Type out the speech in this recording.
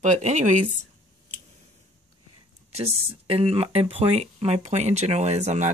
But anyways, just my point in general is I'm not